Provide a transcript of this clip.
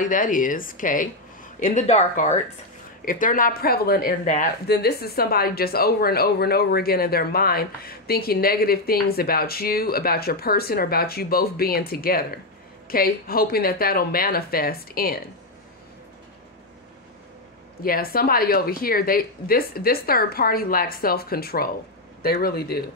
That is, okay, in the dark arts, if they're not prevalent in that, then this is somebody just over and over and over again in their mind thinking negative things about you, about your person, or about you both being together. Okay, hoping that that'll manifest in. Yeah, somebody over here, this third party lacks self-control. They really do.